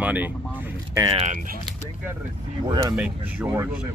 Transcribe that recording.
Money, and we're gonna make George.